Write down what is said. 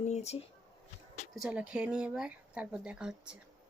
নিয়েছি। তো চলো খেয়ে নিই এবার, তারপর দেখা হচ্ছে।